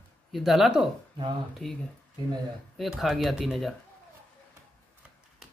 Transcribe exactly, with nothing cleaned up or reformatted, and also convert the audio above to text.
ये दहला तो हाँ। ठीक है। तीन हजार। एक खा गया तीन हजार।